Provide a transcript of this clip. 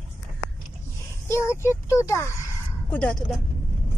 Я хочу туда. Куда туда?